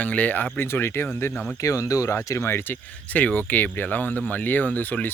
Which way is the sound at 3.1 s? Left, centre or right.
Left.